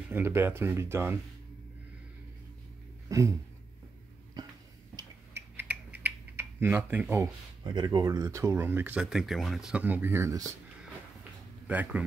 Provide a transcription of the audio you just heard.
And the bathroom be done. Nothing. Oh, I gotta go over to the tool room because I think they wanted something over here in this back room.